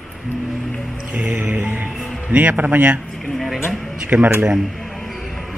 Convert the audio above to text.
Oke. Ini apa namanya? Chicken Maryland. Chicken Maryland.